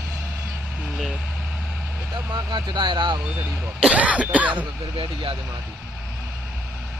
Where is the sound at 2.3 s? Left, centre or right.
Right.